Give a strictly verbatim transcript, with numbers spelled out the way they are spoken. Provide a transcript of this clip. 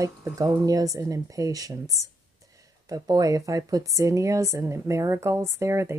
Like begonias and impatiens. But boy, if I put zinnias and marigolds there, they